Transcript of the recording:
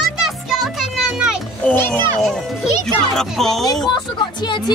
The skeleton and I. Oh, you got a bow? Nico also got TNT.